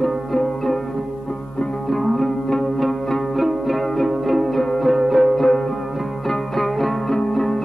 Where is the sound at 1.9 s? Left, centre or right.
Centre.